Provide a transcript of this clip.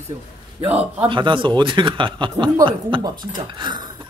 야, 밥 받아서 어딜 가? 고봉밥이에요, 고봉밥 진짜.